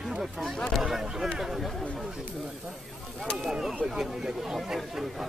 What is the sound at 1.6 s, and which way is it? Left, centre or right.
Speech, centre.